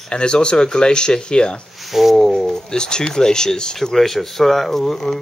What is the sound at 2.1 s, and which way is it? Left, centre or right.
Speech, centre.